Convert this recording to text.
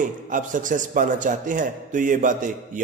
आप सक्सेस पाना चाहते हैं तो ये बातें।